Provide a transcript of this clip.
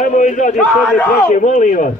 Ajmo izaći iz prednje trake, molim vas.